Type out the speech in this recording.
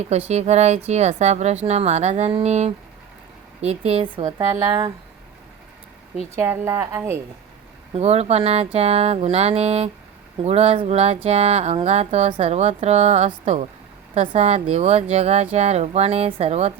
कशी करायची असा प्रश्न महाराजांनी येथे स्वतःला विचारला आहे. गोडपणाच्या गुणाने गुळच गुळाच्या अंगात सर्वत्र असतो, तसा देवच जगाच्या रूपाने सर्वत्र.